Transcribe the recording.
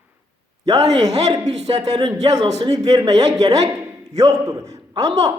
Yani her bir seferin cezasını vermeye gerek yoktur. Ama